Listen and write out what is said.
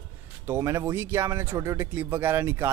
तो मैंने वही किया, मैंने छोटे छोटे क्लिप वगैरह निकाल।